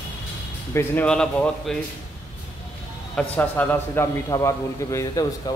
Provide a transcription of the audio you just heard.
बेचने वाला बहुत कोई अच्छा सादा सीधा मीठा बात बोल के बेच देते हैं। उसका।